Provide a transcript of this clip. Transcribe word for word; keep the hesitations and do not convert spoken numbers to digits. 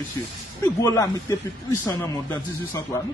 Mesye. Pi gwo lame ki te pi pwisan nan mond lan, dizuit san twa. Nou.